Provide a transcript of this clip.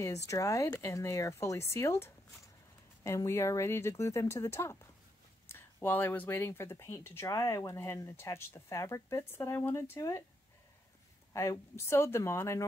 Is dried and they are fully sealed, and we are ready to glue them to the top. While I was waiting for the paint to dry, I went ahead and attached the fabric bits that I wanted to it. I sewed them on. I